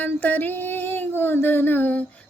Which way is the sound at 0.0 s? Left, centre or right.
Left.